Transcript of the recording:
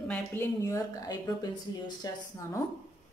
Maybelline New York eyebrow pencil use చేస్తున్నాను.